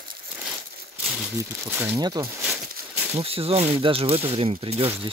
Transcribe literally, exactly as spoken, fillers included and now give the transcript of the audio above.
Людей тут пока нету. Ну, в сезон и даже в это время придешь, здесь.